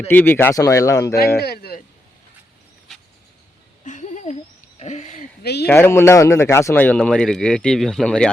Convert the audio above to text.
DP காச நோயெல்லாம் வந்த கரும்பு தான் வந்து இந்த காச நோய் வந்த மாதிரி இருக்குது, டிபி வந்த மாதிரி.